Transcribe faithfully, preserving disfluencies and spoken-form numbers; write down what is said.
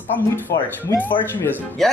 Tá muito forte, muito forte mesmo. E